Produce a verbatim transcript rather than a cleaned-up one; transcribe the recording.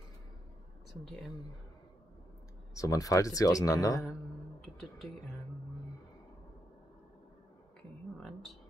Zum D M. So, man faltet sie auseinander. D M, D M. Okay, Moment.